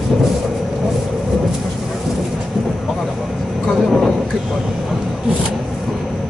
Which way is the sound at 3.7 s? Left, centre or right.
Centre.